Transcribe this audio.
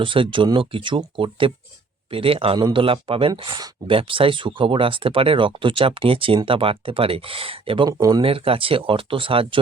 মানুষের জন্য কিছু করতে পেরে আনন্দ লাভ পাবেন। ব্যবসায় সুখবর আসতে পারে। রক্তচাপ নিয়ে চিন্তা বাড়তে পারে এবং অন্যের কাছে অর্থ সাহায্য।